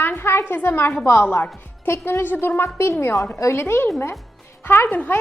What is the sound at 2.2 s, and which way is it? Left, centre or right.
Speech, left.